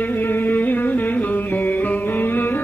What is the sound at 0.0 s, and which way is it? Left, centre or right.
Music, left.